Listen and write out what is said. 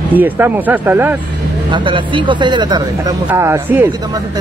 Y estamos hasta las 5 o 6 de la tarde. Estamos así es.